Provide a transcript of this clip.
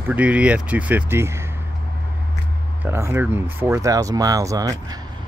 Super Duty F-250. Got 104,000 miles on it.